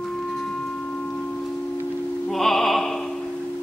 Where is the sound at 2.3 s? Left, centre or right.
Centre.